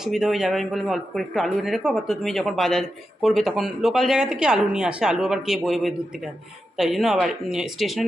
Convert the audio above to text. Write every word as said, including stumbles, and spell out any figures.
অসুবিধা হয়ে যাবে। আমি বললাম অল্প করে একটু আলু এনে রেখো, আবার তো তুমি যখন বাজার করবে তখন লোকাল জায়গা থেকে আলু নিয়ে আসে, আলু আবার কে বয়ে বয়ে দূর থেকে আনে, তাই জন্য আবার স্টেশনে।